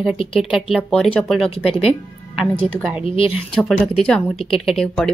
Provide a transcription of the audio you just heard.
Ticket କାଟିଲା ପରେ ଚପଲ ରଖିପାରିବେ। ଆମେ ଯେହେତୁ ଗାଡ଼ିରେ ଚପଲ ରଖିଦେଇଛୁ, ଆମକୁ ଟିକେଟ୍ କାଟିବାକୁ ପଡ଼ିବ।